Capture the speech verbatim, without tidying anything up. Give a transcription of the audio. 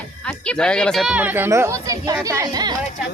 ಜಾಗ ಎಲ್ಲ ಸೆಟ್ ಮಾಡ್ಕೊಂಡು.